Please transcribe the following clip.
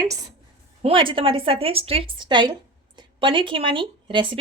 Friends, હું આજે તમારી સાથે સ્ટ્રીટ સ્ટાઇલ પનીર ખીમાની રેસીપી.